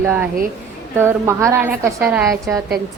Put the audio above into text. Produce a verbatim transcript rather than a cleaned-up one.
आहे. तर महाराण्या कशा राहायच्या, त्यांचं.